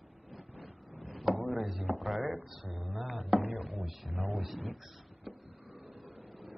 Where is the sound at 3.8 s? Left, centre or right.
Centre.